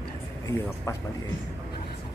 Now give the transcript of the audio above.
Iya, pas balik.